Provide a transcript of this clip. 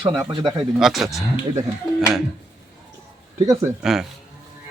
না, আপনাকে দেখাই দেবো। আচ্ছা আচ্ছা। এই দেখেন। হ্যাঁ। ঠিক আছে। হ্যাঁ।